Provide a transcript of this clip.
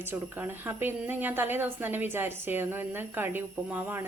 കൊടുക്കുകയാണ്. അപ്പോൾ ഇന്ന് ഞാൻ തലേ ദിവസം തന്നെ വിചാരിച്ചിരുന്നു ഇന്ന് കടി ഉപ്പുമാവാണ്.